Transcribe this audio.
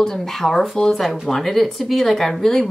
And powerful as I wanted it to be. Like, I really